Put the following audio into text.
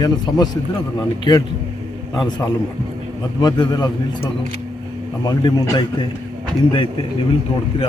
ಏನು ಸಮಸ್ಯೆ ಇದ್ದರೆ ಅದು ನಾನು ಕೇಳ್ರಿ, ನಾನು ಸಾಲ್ವ್ ಮಾಡ್ತೀನಿ. ಮಧ್ಯ ಮಧ್ಯದಲ್ಲಿ ಅದು ನಿಲ್ಲಿಸೋದು, ನಮ್ಮ ಅಂಗಡಿ ಮುಂದೆ ಐತೆ, ಹಿಂದೆ ಐತೆ, ನೀವು ಇಲ್ಲಿ ತೋಡ್ತೀರಿ.